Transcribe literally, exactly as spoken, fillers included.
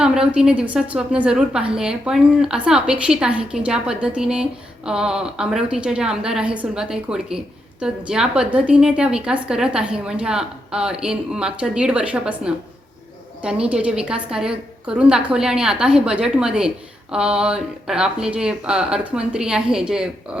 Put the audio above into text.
अमरावतीने दिवसात स्वप्न जरूर पाहिले आहे, पण असं अपेक्षित आहे की ज्या पद्धतीने अ, अमरावतीच्या ज्या आमदार आहे सुलभाताई खोडके, तर ज्या पद्धतीने त्या विकास करत आहे, म्हणजे अ, इन मागच्या दीड वर्षापासनं त्यांनी जे जे विकास कार्य करून दाखवले आणि आता हे बजेटमध्ये अ, आपले जे अ, अर्थमंत्री आहे जे अ,